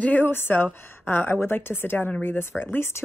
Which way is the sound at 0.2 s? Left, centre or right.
Left.